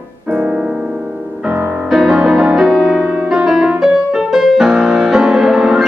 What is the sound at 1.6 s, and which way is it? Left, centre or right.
Music, right.